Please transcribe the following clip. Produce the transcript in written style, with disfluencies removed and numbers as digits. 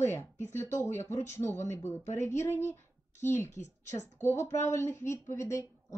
Після того, як вручну вони були перевірені, кількість частково правильних відповідей у